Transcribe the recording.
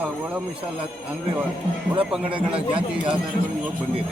ಒಳ ಮೀಸಲಾತಿ ಅಂದರೆ ಒಳ ಪಂಗಡಗಳ ಜಾತಿ ಆಧಾರಗಳು ಇವಾಗ ಬಂದಿದೆ.